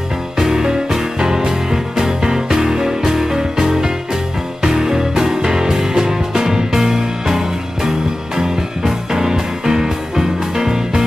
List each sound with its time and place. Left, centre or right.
0.4 s music: centre